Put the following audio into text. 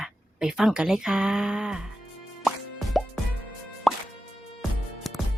ไปฟังกันเลยค่ะ